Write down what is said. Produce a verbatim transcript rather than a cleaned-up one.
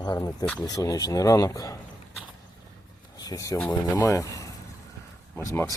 Гарний теплий сонячний ранок. Ще сьомої немає. Ми з Максом.